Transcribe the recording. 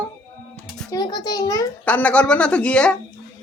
তুমি কোথায় না? কান্না করবে না তো গিয়ে?